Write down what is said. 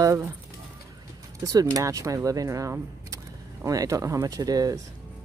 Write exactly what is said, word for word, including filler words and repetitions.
This would match my living room. Only I don't know how much it is.